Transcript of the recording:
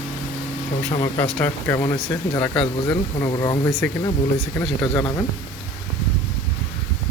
অবশ্য আমার কাজটা কেমন হয়েছে, যারা কাজ বোঝেন কোনো রং হয়েছে কিনা ভুল হয়েছে কিনা সেটা জানাবেন।